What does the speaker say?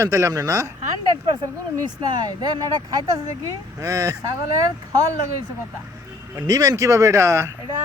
তাহলে আপনি না? 100% কোনো মিস নাই। দেন এটা খাইতেছে দেখি। হ্যাঁ। ছাগলের খাওয়ার লাগাইছে কথা। নিবেন কিভাবে এটা? এটা।